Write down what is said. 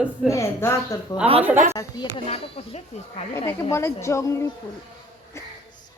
নে, ধর তোর ফোন। আমার কি একটা নাটক করছে দেখছিস? খালি এটাকে বলে জংলি ফুল।